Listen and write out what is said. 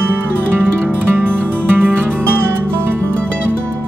(no speech)